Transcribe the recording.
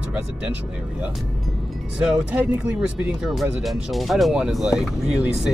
It's a residential area. So technically we're speeding through a residential. I don't want to like really say